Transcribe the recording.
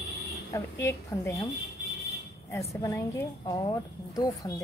अब एक फंदे हम ऐसे बनाएंगे और दो फंदे।